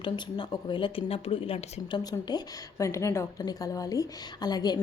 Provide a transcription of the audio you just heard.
Symptoms ఉన్న, ఒకవేళ తిన్నప్పుడు ఇలాంటి సిమ్టమ్స్ ఉంటే వెంటనే డాక్టర్ని కలవాలి. అలాగే.